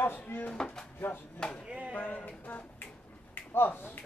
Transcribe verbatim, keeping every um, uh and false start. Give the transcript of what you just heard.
Just you, just me. Us.